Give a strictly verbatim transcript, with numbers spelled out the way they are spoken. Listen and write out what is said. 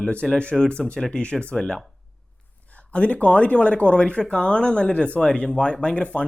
ചില ഷർട്ട്സും ചില ടീഷർട്ട്സും എല്ലാം അതിന്റെ ക്വാളിറ്റി വളരെ കുറവായിരിക്കും, പക്ഷേ കാണാൻ നല്ല രസമായിരിക്കും, ഭയങ്കര ഫൺ.